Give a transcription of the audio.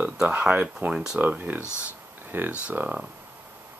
The high points of his.